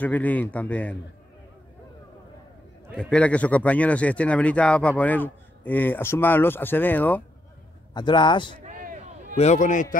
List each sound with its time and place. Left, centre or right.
0.0 s a man's voice: centre
2.9 s a man's voice: centre
7.9 s a man's voice: centre
8.6 s a sound: right
9.4 s a man's voice: left